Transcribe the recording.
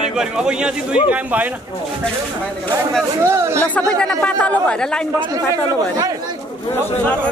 अब यहाँ चाहिँ दुई कायम भएन। ल सबैजना पातलो भएर लाइन बस्नु, पातलो भएर।